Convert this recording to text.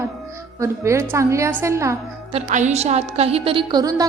पण वेळ चांगली असेल ना, तर आयुष्यात काहीतरी करून.